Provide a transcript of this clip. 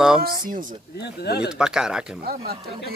Não. Cinza. Bonito pra caraca, irmão.